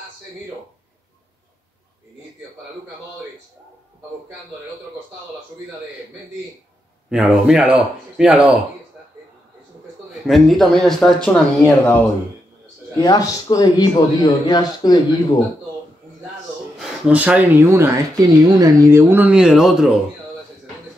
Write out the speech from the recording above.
Casemiro. Inicio para Luka Modric. Va buscando en el otro costado la subida de Mendy. Míralo, míralo, míralo. Mendy también está hecho una mierda hoy. Qué asco de equipo, tío. Qué asco de equipo. No sale ni una, es que ni una, ni de uno ni del otro.